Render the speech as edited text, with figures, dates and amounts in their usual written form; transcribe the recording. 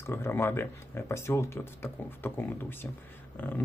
Громади, посёлки, от в такому дусі.